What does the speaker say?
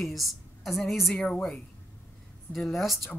This as an easier way. The list of